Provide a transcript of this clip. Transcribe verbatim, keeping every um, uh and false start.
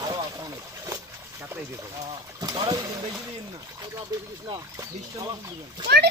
কাটতেই দিব। বেশি দিন না, বিশটা মতন দিবেন।